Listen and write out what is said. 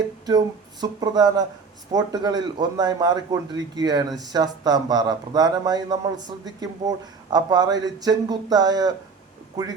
ഏറ്റവും സുപ്രധാന സ്പോട്ടുകളിൽ ഒന്നായി മാറിക്കൊണ്ടിരിക്കുകയാണ് ശാസ്താംപാറ. പ്രധാനമായും നമ്മൾ ശ്രദ്ധിക്കുമ്പോൾ ആ പാറയിൽ ചെങ്കുത്തായ കുഴി.